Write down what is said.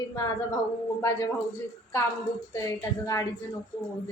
माझा भाऊ, माझ्या भाऊचे काम दुखतंय, त्याचं गाडीचं नको होऊ दे.